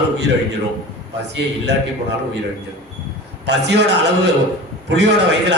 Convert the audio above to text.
உயிர் அழிஞ்சிரும், பசியே இல்லாட்டி போனாலும் உயிர் அழிஞ்சிரும். பசியோட அளவு புலியோட வயிற்றுல.